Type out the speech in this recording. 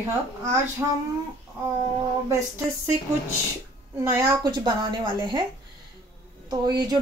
आज हम वेस्टेज से कुछ नया कुछ बनाने वाले हैं। तो ये जो